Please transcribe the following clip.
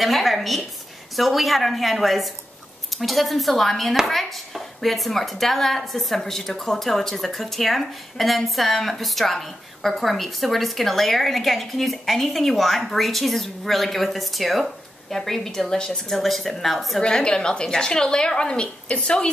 Then we have our meats. So what we had on hand was, we just had some salami in the fridge. We had some mortadella. This is some prosciutto cotto, which is a cooked ham, and then some pastrami or corned beef. So we're just gonna layer, and again, you can use anything you want. Brie cheese is really good with this too. Yeah, brie would be delicious. Delicious, it melts so good. really Good at melting. Yeah. So just gonna layer on the meat. It's so easy.